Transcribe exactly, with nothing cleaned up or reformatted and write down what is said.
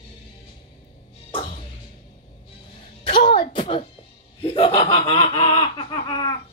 Kolb!